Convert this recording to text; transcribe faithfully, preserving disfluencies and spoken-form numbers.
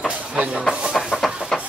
Hình.